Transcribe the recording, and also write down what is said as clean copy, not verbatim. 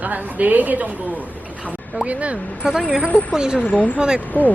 한 4개 정도 이렇게 담. 여기는 사장님이 한국 분이셔서 너무 편했고.